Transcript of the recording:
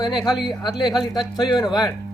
એને ખાલી આટલે ખાલી ટચ થયો એનો વાયર.